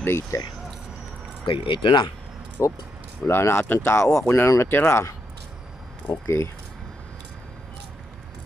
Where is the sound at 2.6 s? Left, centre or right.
Left.